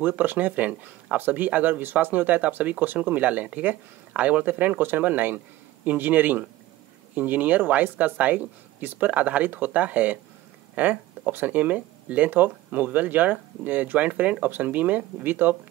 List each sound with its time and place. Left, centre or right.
0.0 s speech: right